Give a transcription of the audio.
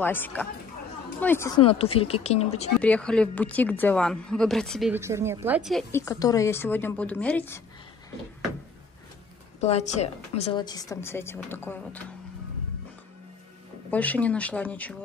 Классика. Ну, естественно, туфельки какие-нибудь. Приехали в бутик Диван выбрать себе вечернее платье, и которое я сегодня буду мерить. Платье в золотистом цвете, вот такое вот. Больше не нашла ничего.